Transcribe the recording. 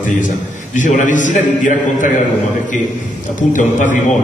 Attesa. Dicevo, la necessità di raccontare la Roma perché appunto è un patrimonio.